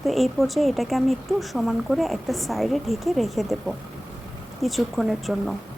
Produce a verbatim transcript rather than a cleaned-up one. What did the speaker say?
তো এই পর্যায়ে এটাকে আমি একটু সমান করে একটা সাইডে ঢেকে রেখে দেব কিছুক্ষণের জন্য।